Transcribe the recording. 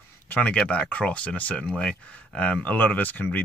Trying to get that across in a certain way. A lot of us can read